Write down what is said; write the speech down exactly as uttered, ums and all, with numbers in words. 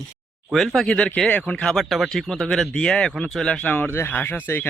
কোয়েল পাখিদেরকে এখন খাবার টাবার ঠিক মতো করে দিয়ে এখন চলে আসলাম আমার যে হাঁস আছে এখানে।